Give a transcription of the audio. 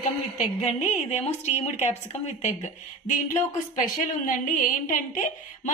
With egg అండి. ఇదేమో steamed capsicum with egg. దీంట్లో ఒక స్పెషల్ ఉందండి. ఏంటంటే మా